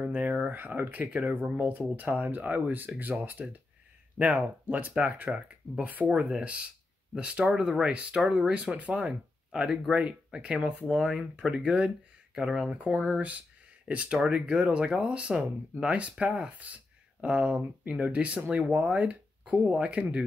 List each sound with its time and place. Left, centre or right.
0.0 s speech: right
11.0 s speech: centre
11.5 s speech: centre